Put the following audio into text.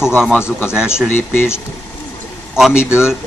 Fogalmazzuk az első lépést, amiből.